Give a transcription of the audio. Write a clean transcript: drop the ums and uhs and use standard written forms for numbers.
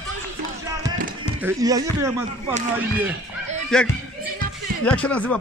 I ja nie wiem, jak ma pan na imię. Jak się nazywa?